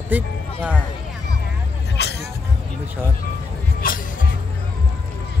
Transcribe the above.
តិចបាទមនុស្សច្រើន។